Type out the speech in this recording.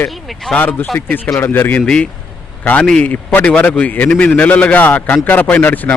Sir దృష్టికి తీసుకెళ్లడం జరిగింది. కానీ ఇప్పటి వరకు 8 నెలలుగా కంకరపై నడిచిన.